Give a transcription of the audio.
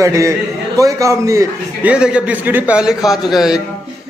बैठ गए, कोई काम नहीं है। ये देखिए बिस्किट ही पहले खा चुके हैं एक।